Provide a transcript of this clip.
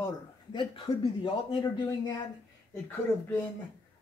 Motor. That could be the alternator doing that. It could have been